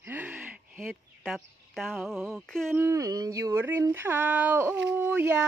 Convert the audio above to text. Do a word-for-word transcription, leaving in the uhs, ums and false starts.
เห็ดตับเต่าขึ้นอยู่ริมเท้ายา